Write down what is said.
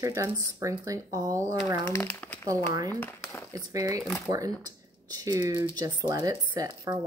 You're done sprinkling all around the line, it's very important to just let it sit for a